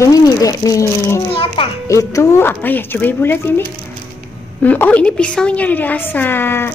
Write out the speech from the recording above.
Ini nih, Dek, nih. Ini apa? Itu apa ya? Coba Ibu lihat ini. Oh, ini pisaunya Dede Asa.